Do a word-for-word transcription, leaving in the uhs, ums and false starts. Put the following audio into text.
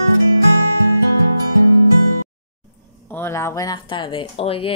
Hola, buenas tardes. Hoy